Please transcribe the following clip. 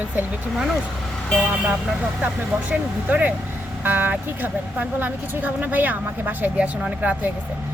Celebrity মানুষ, তো আমরা আপনার ভক্ত, আপনি বসেন ভিতরে, কি খাবেন? তো আমি বললাম আমি কিছুই খাবো না ভাইয়া, আমাকে বাসায় দিয়ে আসেন, অনেক রাত হয়ে গেছে।